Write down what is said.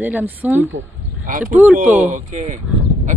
L'hameçon. Pulpo. Ah, De pulpo. Ok. Ah,